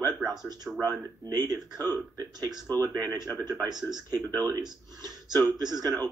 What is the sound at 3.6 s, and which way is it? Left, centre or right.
Speech, right.